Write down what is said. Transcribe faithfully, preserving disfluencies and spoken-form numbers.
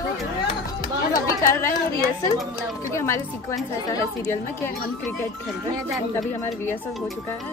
हम अभी कर रहे हैं रिहर्सल, क्योंकि हमारे सीक्वेंस ऐसा है सीरियल में कि हम क्रिकेट खेल रहे हैं। तभी हमारा रिहर्सल हो चुका है।